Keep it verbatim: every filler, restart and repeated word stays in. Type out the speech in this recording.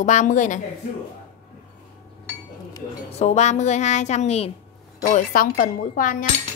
ba mươi này. Số ba mươi hai trăm nghìn. Rồi xong phần mũi khoan nhá.